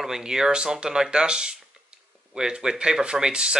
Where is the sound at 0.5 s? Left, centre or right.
Right.